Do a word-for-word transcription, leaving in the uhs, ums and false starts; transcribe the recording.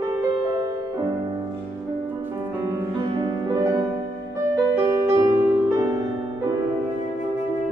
(no speech)